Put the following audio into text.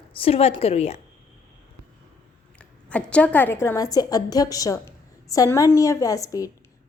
सुरुवात करूया. आजच्या कार्यक्रमाचे अध्यक्ष सन्माननीय व्यासपीठ.